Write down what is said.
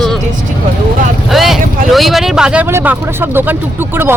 Tasty করে ও। রবিবারের বাজার বলে বাঁকুড়া সব দোকান টুকটুক করে বন্ধ।